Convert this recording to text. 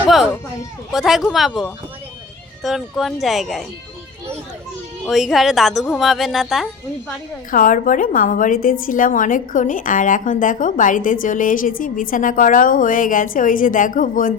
বউ কোথায় ঘুমাবো? তোর কোন জায়গায়? ওই ঘরে দাদু ঘুমাবে না তা? খাওয়ার পরে মামা বাড়িতে ছিলাম অনেকক্ষণই, আর এখন দেখো বাড়িতে চলে এসেছি, বিছানা করাও হয়ে গেছে। ওই যে দেখো বোন।